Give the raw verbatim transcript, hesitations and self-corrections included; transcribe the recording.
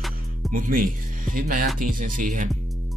Mut niin, sit mä jätin sen siihen.